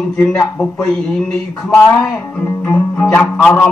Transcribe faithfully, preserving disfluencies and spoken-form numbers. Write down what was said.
ជាអ្នកប្រពៃណីខ្មែរចាប់អារម្មណ៍។